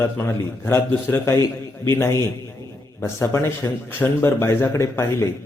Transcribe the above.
म्हणाली, घरात दुसरं काही बी नाही. बसाप्पाने क्षणभर बायजाकडे पाहिले.